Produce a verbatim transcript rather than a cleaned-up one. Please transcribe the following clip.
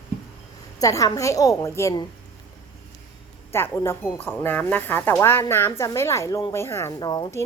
จะทำให้โอ่งเย็น จากอุณหภูมิของน้ำนะคะ แต่ว่าน้ำจะไม่ไหลลงไปหาน้องที่